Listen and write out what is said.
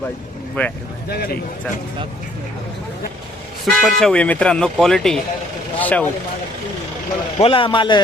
बर बर, ठीक, चालेल. सुपर शाहू आहे मित्रांनो, क्वालिटी शाहू. बोला माल.